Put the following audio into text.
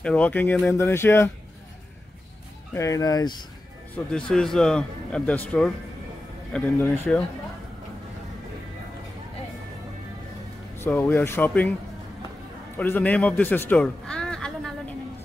You're walking in Indonesia. Very nice. So this is at the store at Indonesia. So we are shopping. What is the name of this store? Alun-alun Indonesia.